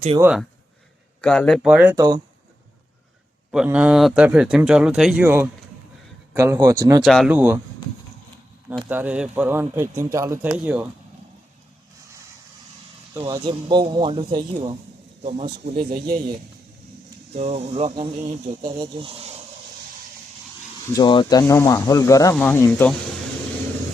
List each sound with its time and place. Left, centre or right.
0.2 s speech: centre
3.5 s a man's voice: centre
7.0 s speech: centre
8.7 s a man's voice: centre
13.1 s speech: centre
17.3 s speech: right
20.9 s speech: centre